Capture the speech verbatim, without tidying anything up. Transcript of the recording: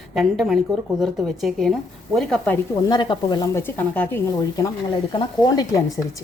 രണ്ട് മണിക്കൂർ കുതിർത്ത് വെച്ചേക്കാണ്. ഒരു കപ്പ് അരിക്ക് ഒന്നര കപ്പ് വെള്ളം വെച്ച് കണക്കാക്കി നിങ്ങൾ ഒഴിക്കണം, നിങ്ങൾ എടുക്കണ ക്വാണ്ടിറ്റി അനുസരിച്ച്.